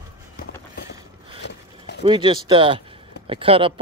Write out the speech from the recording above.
We just, I cut up